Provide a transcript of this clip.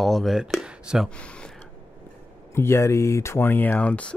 All of it. So Yeti 20 ounce.